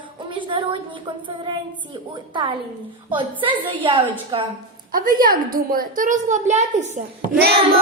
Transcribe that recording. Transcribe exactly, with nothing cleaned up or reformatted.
У міжнародній конференції у Талліні. Оце заявочка. А ви як думали, то розслаблятися? Не.